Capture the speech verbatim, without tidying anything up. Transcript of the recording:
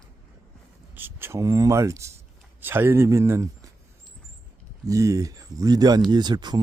정말 자연이 믿는 이 위대한 예술품.